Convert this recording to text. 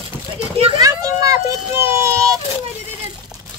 Terima kasih, Mbak Fitri.